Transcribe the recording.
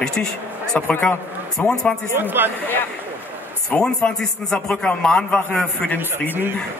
Richtig? Saarbrücker? 22. 22. Saarbrücker Mahnwache für den Frieden.